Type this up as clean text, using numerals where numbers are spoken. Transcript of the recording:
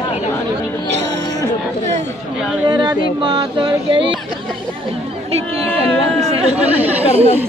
میرا دی ماں تر گئی۔